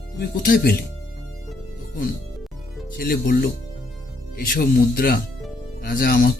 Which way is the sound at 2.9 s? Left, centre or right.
Left.